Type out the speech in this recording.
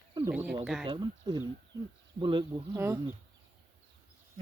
มันโดดออกบ่จัก มันตื้น มันบ่เลิกบ่ หลุมนี่